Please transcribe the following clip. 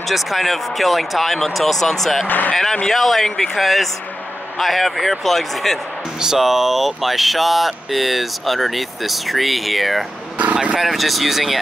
Just kind of killing time until sunset. And I'm yelling because I have earplugs in. So my shot is underneath this tree here. I'm kind of just using it